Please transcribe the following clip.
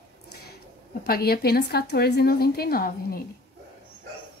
Eu paguei apenas R$ 14,99 nele.